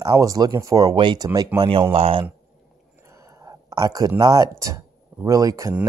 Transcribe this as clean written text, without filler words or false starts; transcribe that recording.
I was looking for a way to make money online. I could not really connect.